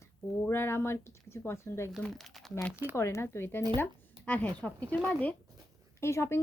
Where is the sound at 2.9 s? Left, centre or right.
Left.